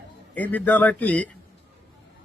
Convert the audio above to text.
এই বিদ্যালয়টি।